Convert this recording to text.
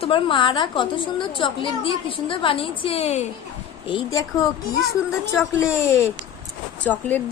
তোমার মারা কত সুন্দর চকলেট দিয়ে কি সুন্দর বানিয়েছে। এই দেখো কি সুন্দর চকলেট, চকলেট।